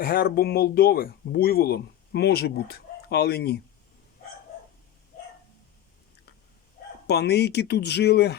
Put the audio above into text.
Гербом Молдови, буйволом, може бути, але ні. Пани, які тут жили,